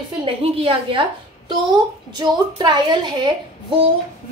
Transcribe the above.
नहीं किया गया तो जो ट्रायल है वो।